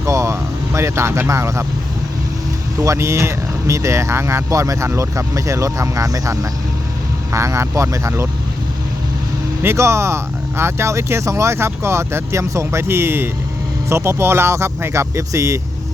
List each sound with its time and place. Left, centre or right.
0.0 s vehicle: right
2.7 s speech: right
7.3 s speech: right
9.6 s speech: right